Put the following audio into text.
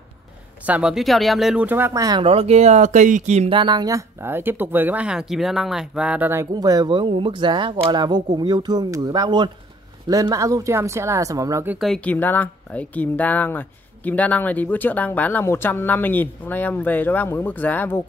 Sản phẩm tiếp theo thì em lên luôn cho bác mã hàng đó là cái cây kìm đa năng nhá. Đấy, tiếp tục về cái mã hàng kìm đa năng này, và đợt này cũng về với một mức giá gọi là vô cùng yêu thương gửi bác luôn. Lên mã giúp cho em sẽ là sản phẩm là cái cây kìm đa năng. Đấy, kìm đa năng này. Kìm đa năng này thì bữa trước đang bán là 150.000. Hôm nay em về cho bác một mức giá vô